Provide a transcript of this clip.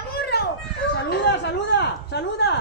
Saluda, saluda, saluda.